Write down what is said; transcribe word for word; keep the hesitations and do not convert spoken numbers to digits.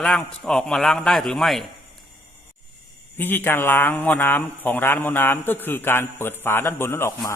ล่างออกมาล้างได้หรือไม่ วิธีการล้างหม้อน้ำของร้านหม้อน้ำก็คือการเปิดฝาด้านบนนั้นออกมา